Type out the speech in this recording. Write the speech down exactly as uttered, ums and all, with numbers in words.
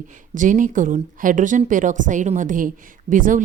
जेणेकरून हायड्रोजन पेरॉक्साईडमध्ये भिजवले.